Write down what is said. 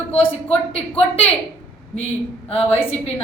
కోసి కొట్టి కొట్టి మీ వైసీపీ.